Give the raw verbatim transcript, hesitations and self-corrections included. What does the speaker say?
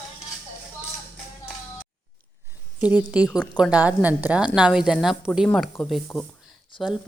ಈ ರೀತಿ ಹುರ್ಕೊಂಡಾದ ನಂತರ ನಾವು ಇದನ್ನು ಪುಡಿ ಮಾಡ್ಕೋಬೇಕು. ಸ್ವಲ್ಪ.